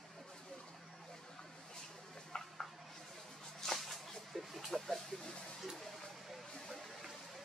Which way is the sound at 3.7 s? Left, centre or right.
Centre.